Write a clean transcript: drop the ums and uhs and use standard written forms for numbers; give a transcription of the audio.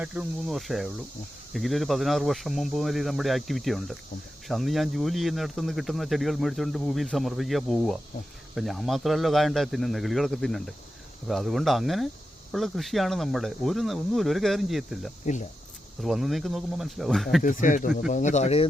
3 വർഷമേ ഉള്ളൂ. എങ്കിലും ഒരു 16 വർഷം മുമ്പ് മുതൽ നമ്മുടെ ആക്ടിവിറ്റി ഉണ്ട്. പക്ഷെ അന്ന് ഞാൻ ജോലി ചെയ്യുന്നിടത്തുനിന്ന് കിട്ടുന്ന ചെടികൾ മേടിച്ചുകൊണ്ട് ഭൂമിയിൽ സമർപ്പിക്കുക, പോവുക. അപ്പം ഞാൻ മാത്രമല്ല കായുണ്ടായി തിന്നുന്നത്, കിളികളൊക്കെ തിന്നുണ്ട്. അപ്പോൾ അതുകൊണ്ട് അങ്ങനെ ഉള്ള കൃഷിയാണ് നമ്മുടെ. ഒന്നുമില്ല, ഒരു കയറും ചെയ്യത്തില്ല. ഇല്ല. അത് വന്ന് നിങ്ങൾക്ക് നോക്കുമ്പോൾ മനസ്സിലാവും. തീർച്ചയായിട്ടും. അപ്പോൾ അങ്ങ് താഴെ.